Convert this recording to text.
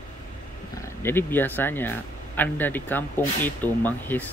Nah, jadi biasanya Anda di kampung itu